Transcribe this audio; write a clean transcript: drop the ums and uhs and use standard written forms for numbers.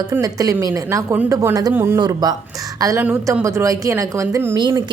நெத்திலி மீன் நான் கொண்டு போனது 300 ரூபா. அதில் 150 ரூபாய்க்கு எனக்கு வந்து மீனுக்கு.